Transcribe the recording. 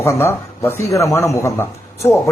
முகம்தான், வசீகரமான முகம்தான். ஸோ.